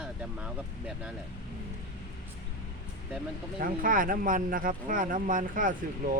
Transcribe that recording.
แต่เหมาก็แบบนั้นแหละ แต่มันก็ไม่ ทั้งค่าน้ำมันนะครับ ค่าน้ำมันค่าสึกหรอ